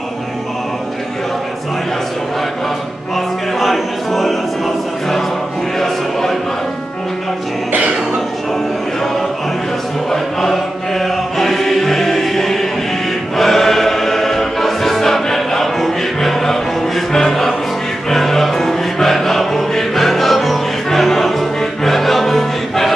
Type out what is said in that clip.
Was Geheimnisvolles, was er sagt, so ein Mann. Und dann steht so ein Mann, der weiß, Das ist der Männer, Boogie, Männer, Boogie, Männer, Boogie, Männer, Boogie, Männer, Boogie, Männer, Boogie, Männer, Boogie, Männer, Boogie.